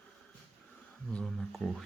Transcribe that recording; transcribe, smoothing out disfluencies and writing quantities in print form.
Зона кухні.